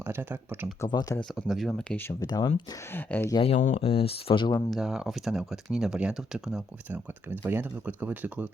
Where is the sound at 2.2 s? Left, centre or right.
Left.